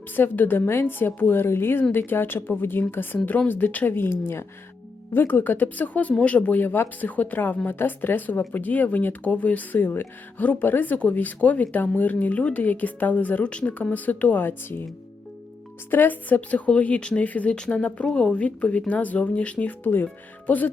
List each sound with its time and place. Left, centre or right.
0.2 s a woman's voice: left
15.9 s speech: left
17.5 s speech: centre; by 20.1 s left